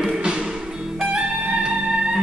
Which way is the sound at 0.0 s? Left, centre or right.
Centre.